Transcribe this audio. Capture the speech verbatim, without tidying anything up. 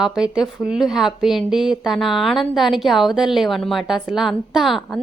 పాప అయితే full happy అండి. తన ఆనందానికి అవధుల్లేవన్నమాట. అసలు అంత.